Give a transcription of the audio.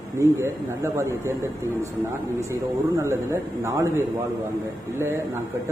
நீங்கள் நல்ல பாதையை தேர்ந்தெடுத்தீங்கன்னு சொன்னால் நீங்கள் செய்கிற ஒரு நல்லதில் 4 பேர் வாழ்வாங்க. இல்லை நான் கெட்ட